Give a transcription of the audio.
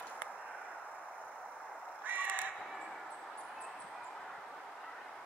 (no speech)